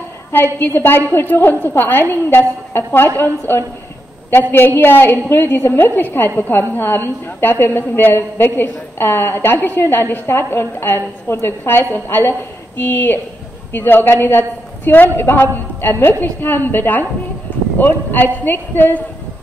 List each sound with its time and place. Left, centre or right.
0.3 s a woman's voice: left